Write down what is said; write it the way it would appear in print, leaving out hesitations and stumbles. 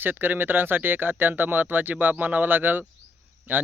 शेतकरी मित्रांसाठी एक अत्यंत महत्त्वाची बाब म्हणावं लागेल. आणि